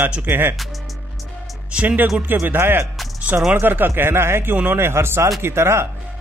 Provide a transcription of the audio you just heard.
आ चुके हैं। शिंदे गुट के विधायक सरवणकर का कहना है कि उन्होंने हर साल की तरह